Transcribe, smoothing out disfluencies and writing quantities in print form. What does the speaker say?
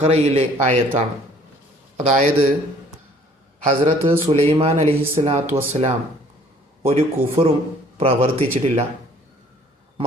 ബഖറയിലെ ആയത്താണ്. അതായത് ഹസ്രത്ത് സുലൈമാൻ അലൈഹിസ്സലാത്തു വസ്സലാം ഒരു കുഫറും പ്രവർത്തിച്ചിട്ടില്ല.